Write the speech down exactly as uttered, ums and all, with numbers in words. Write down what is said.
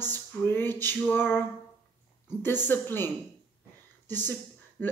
Spiritual discipline. Discipline.